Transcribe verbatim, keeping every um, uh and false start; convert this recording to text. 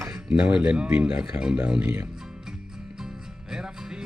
Now I let Binda count down here.